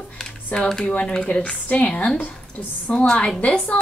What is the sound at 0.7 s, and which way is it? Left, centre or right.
Speech, centre.